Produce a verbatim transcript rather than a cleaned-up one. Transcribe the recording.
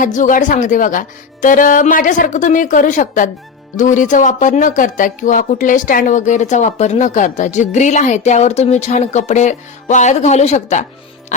हा जुगाड सांगते बघा. तर माझ्यासारखं तुम्ही करू शकता, दोरीचा वापर न करता किंवा कुठल्याही स्टँड वगैरेचा वापर न करता जी ग्रिल आहे त्यावर तुम्ही छान कपडे वाळत घालू शकता.